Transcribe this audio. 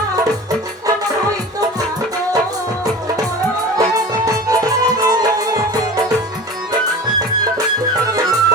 এমন হইতো না তো।